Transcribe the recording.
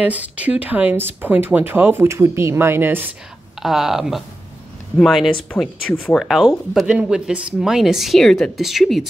2 times 0.112, which would be minus 0.24 L, but then with this minus here that distributes